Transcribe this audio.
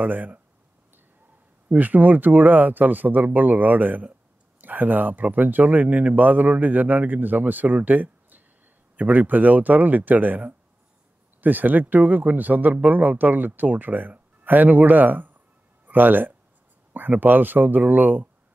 ఆయన. విష్ణుమూర్తి కూడా చాలా సందర్భాల్లో రాడు ఆయన. ఆయన ప్రపంచంలో ఇన్ని ఇన్ని బాధలుండి జనానికి ఇన్ని సమస్యలు ఉంటే ఇప్పటికి 10 అవతారాలు ఎత్తాడు ఆయన. అయితే సెలెక్టివ్గా కొన్ని సందర్భాల్లో అవతారాలు ఎత్తూ ఉంటాడు ఆయన. ఆయన కూడా రాలే. ఆయన పాల సముద్రంలో